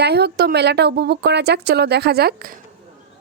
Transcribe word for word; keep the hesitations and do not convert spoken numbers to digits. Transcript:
যাই হোক, তো মেলাটা উপভোগ করা যাক, চলো দেখা যাক।